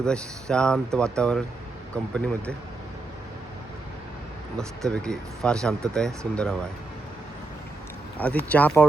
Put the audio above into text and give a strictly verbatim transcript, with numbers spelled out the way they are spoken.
शांत वातावरण कंपनीमध्ये, मस्तपैकी फार शांतता आहे, सुंदर हवा आहे. आधी चहा पावडर.